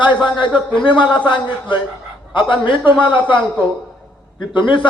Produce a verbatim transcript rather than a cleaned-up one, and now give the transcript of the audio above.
काय सांगायचं? तुम्ही मला सांगितलंय, आता मी तुम्हाला सांगतो की तुम्ही.